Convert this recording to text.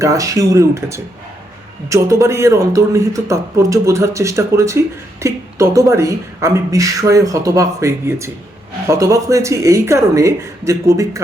গা শিউরে উঠেছে। যতবারই এর অন্তর্নিহিত তাৎপর্য বোঝার চেষ্টা করেছি, ঠিক ততবারই আমি বিস্ময়ে হতবাক হয়ে গিয়েছি। হতবাক হয়েছি এই কারণে যে কবি